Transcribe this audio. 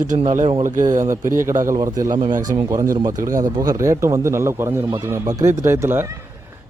உங்களுக்கு அந்த பெரிய கிடாக்கள் வரது எல்லாமே மேக்ஸிமம் குறைஞ்சிரும் பார்த்துக்கிடுங்க. அதை போக ரேட்டும் வந்து நல்லா குறைஞ்சிரும் பார்த்துக்கோங்க. பக்ரீத் டயத்தில்.